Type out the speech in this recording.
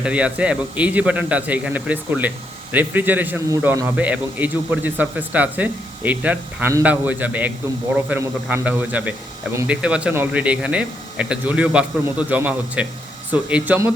Battery আছে এবং এই যে বাটনটা আছে এখানে প্রেস করলে refrigeration mode on হবে এবং এই যে উপরে যে সারফেসটা আছে এইটা ঠান্ডা হয়ে যাবে, একদম বরফের মতো ঠান্ডা হয়ে যাবে। এবং দেখতে পাচ্ছেন অলরেডি এখানে একটা জলীয় বাষ্পের মতো জমা হচ্ছে। সো এই চমৎকার।